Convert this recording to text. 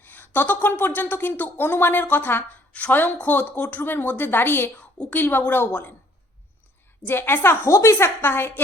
ততক্ষণ পর্যন্ত কিন্তু অনুমানের কথা স্বয়ং খোদ কোর্টরুমের মধ্যে দাঁড়িয়ে উকিলবাবুরাও বলেন যে ऐसा हो भी सकता है।